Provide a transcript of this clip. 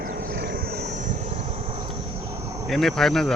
एने फायनल.